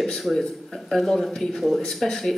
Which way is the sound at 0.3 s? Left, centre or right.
Centre.